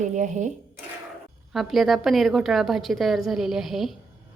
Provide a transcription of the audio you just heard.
आहे. आपली आता पनीर घोटाळा भाजी तयार झालेली आहे.